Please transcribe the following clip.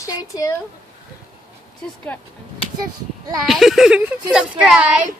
Sure to subscribe. Subscribe.